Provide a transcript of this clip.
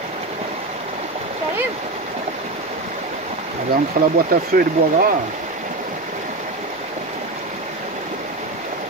Ça arrive. Ah ben, entre la boîte à feu et le bois gras.